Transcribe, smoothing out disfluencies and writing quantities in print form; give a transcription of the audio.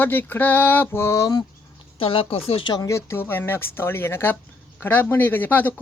วัสดีครับผม ต้อนรับเข้าสู่ช่อง YouTube iMax Story นะครับ ครับมื้อนี้ก็จะพาทุก